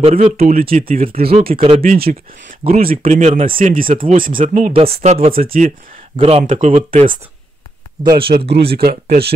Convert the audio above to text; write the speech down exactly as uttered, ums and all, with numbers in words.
Оборвет, то улетит и вертлюжок, и карабинчик. Грузик примерно семьдесят восемьдесят, ну до ста двадцати грамм. Такой вот тест. Дальше от грузика пять-шесть.